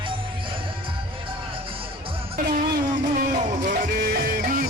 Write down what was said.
Ram Hare.